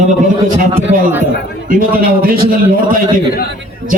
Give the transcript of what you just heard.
ನಮ್ಮ ಬದುಕು ಸಾರ್ಥಕವಾದಂತ. ಇವತ್ತು ನಾವು ದೇಶದಲ್ಲಿ ನೋಡ್ತಾ ಇದ್ದೀವಿ.